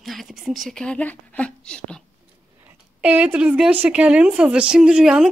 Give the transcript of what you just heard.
Nerede bizim şekerler? Heh, şurada. Evet Rüzgar, şekerlerimiz hazır. Şimdi Rüya'nın